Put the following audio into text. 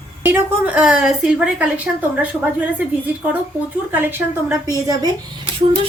এইরকম সিলভারের কালেকশন তোমরা শোভা জুয়েলার্সে ভিজিট করো, প্রচুর কালেকশন তোমরা পেয়ে যাবে। সুন্দর।